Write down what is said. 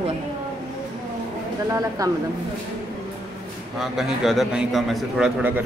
हुआ है, गला वाला कम एकदम। हाँ, कहीं ज़्यादा कहीं कम, ऐसे थोड़ा थोड़ा कर।